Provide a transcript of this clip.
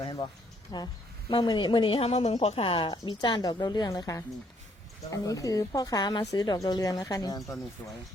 เห็นบ่ ค่ะ มามื้อนี้เฮามาเบิ่งพ่อค้าวิจารณ์ดอกดาวเรืองนะคะ นี่ อันนี้คือพ่อค้ามาซื้อดอกดาวเรืองนะคะนี่ งานตอนนี้สวย